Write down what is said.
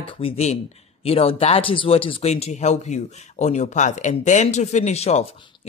Within. You know, that is what is going to help you on your path. And then to finish off,